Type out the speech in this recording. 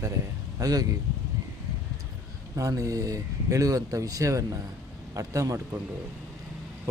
ಹಾಗಾಗಿ ನಾನು ಹೇಳುವಂಥ ವಿಷಯವನ್ನು ಅರ್ಥ ಮಾಡಿಕೊಂಡು.